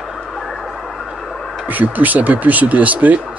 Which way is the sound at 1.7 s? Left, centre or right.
Right.